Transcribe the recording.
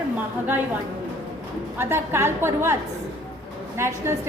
महागाई वाढली. आता काल परवाच नॅशनल.